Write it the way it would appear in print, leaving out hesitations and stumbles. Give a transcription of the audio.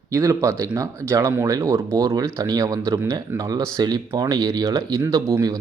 இதில் பார்த்தீங்கன்னா ஜலமூலையில் ஒரு போர்வெல் தனியாக வந்துருங்க. நல்ல செழிப்பான ஏரியாவில் இந்த பூமி.